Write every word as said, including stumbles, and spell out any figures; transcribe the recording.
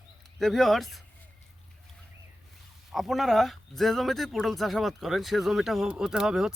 তো ভিউয়ার্স, আপনারা যে জমিতেই পটল চাষাবাদ করেন সে জমিটা হতে হবে হচ্ছে।